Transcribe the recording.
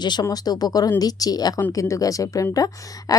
যে সমস্ত উপকরণ দিচ্ছি এখন কিন্তু গ্যাসের ফ্লেমটা।